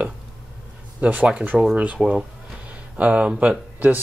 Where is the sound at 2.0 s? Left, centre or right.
Centre.